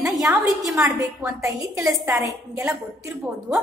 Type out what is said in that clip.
ಯಾವ ರೀತಿ ಮಾಡಬೇಕು ಅಂತ ಇಲ್ಲಿ ತಿಳಿಸ್ತಾರೆ. ನಿಮ್ಗೆಲ್ಲ ಗೊತ್ತಿರ್ಬೋದು.